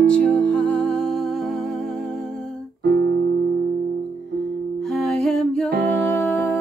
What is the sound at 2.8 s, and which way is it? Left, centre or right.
Music, right.